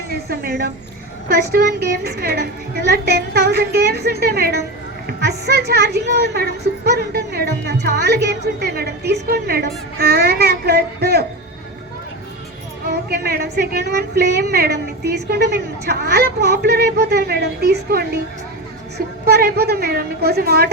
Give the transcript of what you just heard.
చేస్తాం madam. First one games madam. ఇలా 10,000 games ఉంటాయి మేడం. అస్సలు ఛార్జింగ్ అవ్వదు మేడం. సూపర్ ఉంటుంది మేడం. నాకు చాలా గేమ్స్ ఉంటాయి మేడం. తీసుకోండి మేడం. నాకు వద్దు. Okay madam. Second one flame madam. మీరు తీసుకుంటే మీరు చాలా పాపులర్ అయిపోతారు మేడం. తీసుకోండి, సూపర్ అయిపోతారు మేడం. మీకోసం ఆటో.